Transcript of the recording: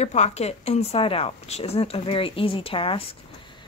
Your pocket inside out, which isn't a very easy task.